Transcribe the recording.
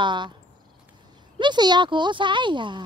Nui sa ya ko sa ai ya.